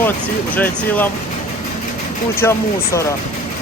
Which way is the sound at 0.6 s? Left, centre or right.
Centre.